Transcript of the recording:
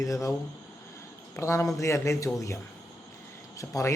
നേതാവും പ്രധാനമന്ത്രി അല്ലേന്ന് ചോദിക്കാം. പക്ഷെ പറയുന്ന.